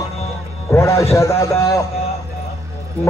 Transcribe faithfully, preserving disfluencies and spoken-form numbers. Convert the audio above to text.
घोड़ा शहजादा।